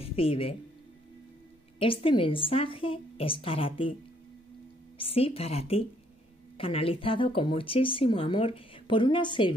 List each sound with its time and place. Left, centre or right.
0.0 s speech: centre
1.8 s speech: centre
4.9 s a woman's voice: centre